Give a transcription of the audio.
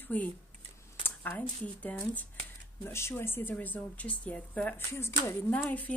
We? I didn't. I'm not sure I see the result just yet, but it feels good. And now I feel